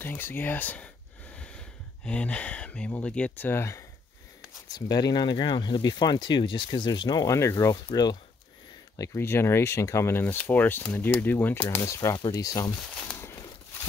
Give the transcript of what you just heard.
Tanks of gas, and I'm able to get some bedding on the ground. It'll be fun too, just because there's no undergrowth, real like regeneration coming in this forest, and the deer do winter on this property some.